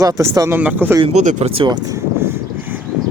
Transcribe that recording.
Станом на коли він буде працювати.